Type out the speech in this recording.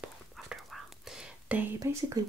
After a while. They basically